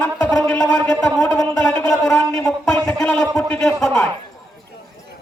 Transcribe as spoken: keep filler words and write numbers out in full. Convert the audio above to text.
అనంతపురం జిల్లా వారి జత మూడు వందల అడుగుల దూరాన్ని ముప్పై సెకండ్లలో పూర్తి చేసుకున్నాయి.